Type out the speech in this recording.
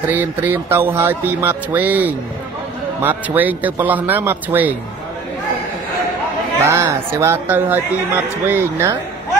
ត្រៀមទៅហើយពីម៉ាប់ឆ្វេង ម៉ាប់ឆ្វេងទៅប្រឡោះណា ម៉ាប់ឆ្វេង បាទ សេវាទៅហើយពីម៉ាប់ឆ្វេងណា។